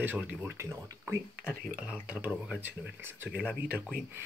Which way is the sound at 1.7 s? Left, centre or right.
Centre.